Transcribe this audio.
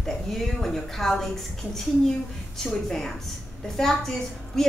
that you and your colleagues continue to advance. The fact is, we